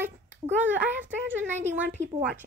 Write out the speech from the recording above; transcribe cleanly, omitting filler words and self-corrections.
Girl, I have 391 people watching.